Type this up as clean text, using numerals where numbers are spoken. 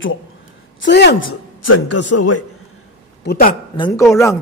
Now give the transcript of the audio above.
做，这样子整个社会不但能够让。